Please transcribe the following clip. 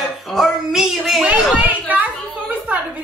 Or me. Wait, guys, before we start the video.